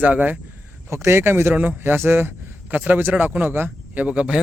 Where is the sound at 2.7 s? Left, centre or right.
Right.